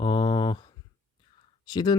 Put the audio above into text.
어, 시드니.